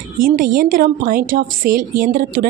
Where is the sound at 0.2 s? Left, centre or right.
Right.